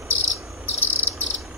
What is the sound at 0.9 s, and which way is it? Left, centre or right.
Cricket, left.